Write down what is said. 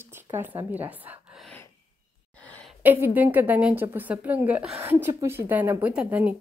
Casa mireasa. Evident că Dani a început să plângă, a început și Diana, băi, dar Dani,